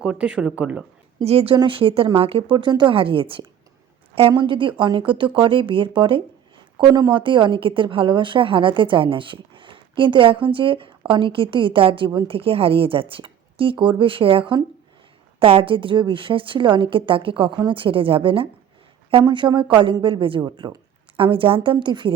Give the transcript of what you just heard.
করতে শুরু করলো, যে জন্য সে তার মাকে পর্যন্ত হারিয়েছে। এমন যদি অনিকেত করে বিয়ের পরে, কোনো মতেই অনিকেতের ভালোবাসা হারাতে চায় না সে। কিন্তু এখন যে অনিকেতই তার জীবন থেকে হারিয়ে যাচ্ছে, কি করবে সে এখন? তার যে দৃঢ় বিশ্বাস ছিল অনিকেত তাকে কখনো ছেড়ে যাবে না। এমন সময় কলিং বেল বেজে উঠল। আমি জানতাম তুই ফিরে।